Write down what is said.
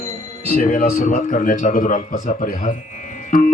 सेवेला सुरुवात करण्याच्या अगोदर अल्पसा परिहार.